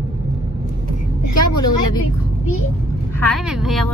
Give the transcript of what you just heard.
क्या बोलोगे लवी? हाय भैया।